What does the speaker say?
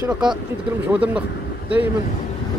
Qa ntegg lmejhud-nneɣ dayman.